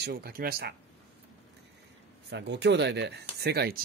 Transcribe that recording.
を書きました。さあ、ご兄弟で世界一。